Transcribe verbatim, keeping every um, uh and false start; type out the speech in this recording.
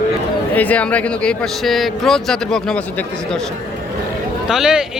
এই যে আমরা কিন্তু এই পাশে ক্রস জাতের বকনা বাছুর দেখতেছি দর্শক। তাহলে।